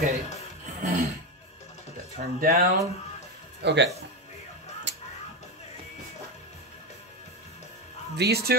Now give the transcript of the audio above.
Okay. Put that turned down. Okay. These two.